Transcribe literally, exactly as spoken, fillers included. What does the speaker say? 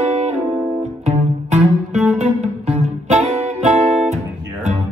And then here.